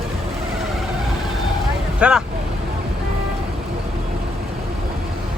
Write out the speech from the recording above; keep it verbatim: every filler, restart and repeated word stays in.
चला.